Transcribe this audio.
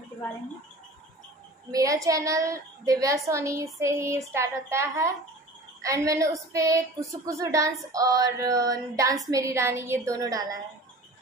के बारे में। मेरा चैनल दिव्या सोनी से ही स्टार्ट होता है एंड मैंने उस पर कुसु कुसु डांस और डांस मेरी रानी ये दोनों डाला है।